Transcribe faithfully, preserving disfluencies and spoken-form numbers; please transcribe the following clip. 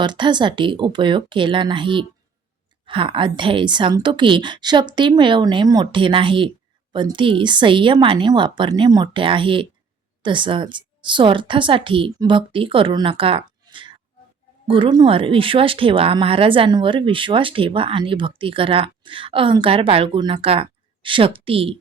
स्वार्थासाठी उपयोग केला नाही. हा अध्याय सांगतो की शक्ती मिळवणे मोठे नाही, पण ती संयमाने वापरणे मोठे आहे. तसंच स्वार्थासाठी भक्ती करू नका. गुरूंवर विश्वास ठेवा, महाराजांवर विश्वास ठेवा आणि भक्ती करा. अहंकार बाळगू नका. शक्ती.